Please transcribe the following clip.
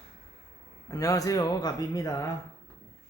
안녕하세요, 가비입니다.